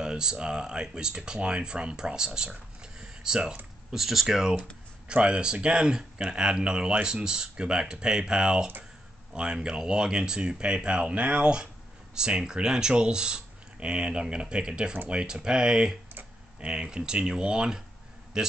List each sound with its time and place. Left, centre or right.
0.0 s speech: centre
3.9 s speech: centre
5.0 s a man's voice: centre